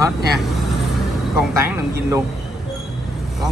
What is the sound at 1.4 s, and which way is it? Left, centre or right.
Speech, centre.